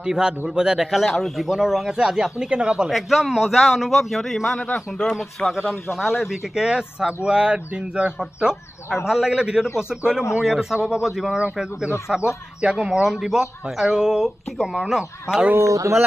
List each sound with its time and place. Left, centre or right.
0.0 s speech: centre
1.5 s speech: centre
2.9 s a man's voice: centre
4.7 s speech: centre
5.9 s speech: centre
15.6 s speech: right